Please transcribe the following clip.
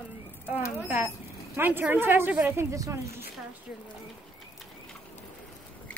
Mine turns faster, but I think this one is just faster.